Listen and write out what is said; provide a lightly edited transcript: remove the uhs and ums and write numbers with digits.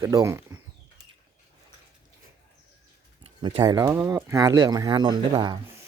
กระดง ไม่ใช่หรอกหาเรื่องมาหานนท์หรือเปล่า